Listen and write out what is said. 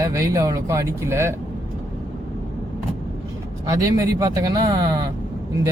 வெயில் அவ்வளோக்கும் அடிக்கல. அதேமாரி பார்த்தீங்கன்னா இந்த